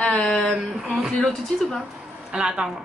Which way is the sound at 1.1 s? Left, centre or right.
Centre.